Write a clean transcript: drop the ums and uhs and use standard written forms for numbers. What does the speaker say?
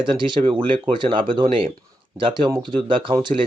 Agent হিসেবে উল্লেখ করেছেন আবেদনে। জাতীয় মুক্তিযোদ্ধা কাউন্সিলে।